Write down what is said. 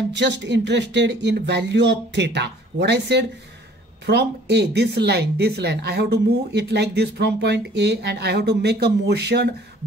Just interested in value of theta. What I said, from A, this line, I have to move it like this from point A, and I have to make a motion.